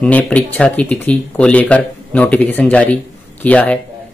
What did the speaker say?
ने परीक्षा की तिथि को लेकर नोटिफिकेशन जारी किया है।